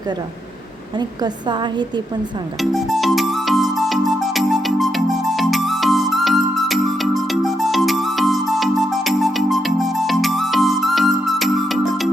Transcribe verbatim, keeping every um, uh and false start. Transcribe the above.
करा आणि कसा आहे ते पण सांगा.